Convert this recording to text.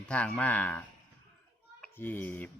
ทางมาที่